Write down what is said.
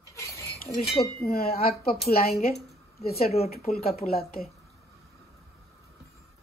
अब इसको आग पर फुलाएंगे, जैसे रोटी फुल्का फुलाते हैं।